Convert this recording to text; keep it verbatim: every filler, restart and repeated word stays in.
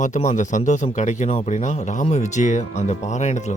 மொத்தமாக அந்த சந்தோஷம் கிடைக்கணும் அப்படின்னா ராம விஜய அந்த பாராயணத்தில்.